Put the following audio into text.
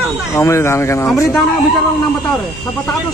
अमृत धान के नाम। अमृत धान मीटर वाला नाम बताओ रे, सब बता दो।